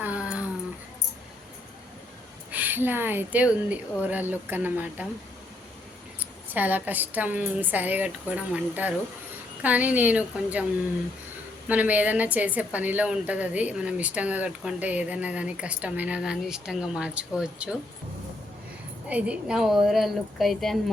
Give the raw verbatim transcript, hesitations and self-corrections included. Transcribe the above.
ఇలా అయితే ఉంది ఓవరాల్ లుక్ అన్నమాట. చాలా కష్టం శారీ కట్టుకోవడం అంటారు, కానీ నేను కొంచెం మనం ఏదైనా చేసే పనిలో ఉంటుంది అది. మనం ఇష్టంగా కట్టుకుంటే ఏదైనా కానీ కష్టమైనా కానీ ఇష్టంగా మార్చుకోవచ్చు. ఇది నా ఓవరాల్ లుక్ అయితే.